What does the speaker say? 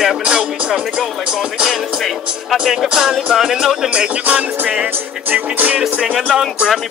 Never know, we come and go like on the interstate. I think I finally found a note to make you understand. If you can hear the sing along, grab me.